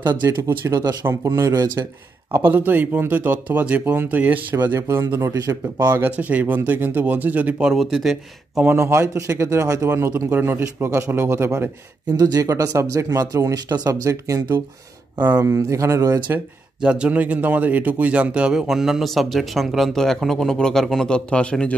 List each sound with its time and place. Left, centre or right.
0.0 s speech: right
1.2 s speech: right
2.3 s speech: right
4.7 s speech: right
5.3 s speech: right
5.9 s speech: right
7.6 s speech: centre
8.7 s speech: right
12.2 s speech: right
13.7 s speech: right
14.0 s speech: right
16.8 s speech: centre